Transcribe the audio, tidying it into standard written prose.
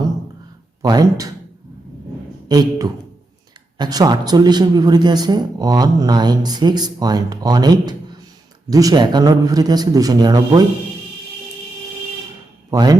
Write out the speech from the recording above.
1.82। 148-এর বিপরীতে আছে 196.18। 251-র বিপরীতে আছে 299।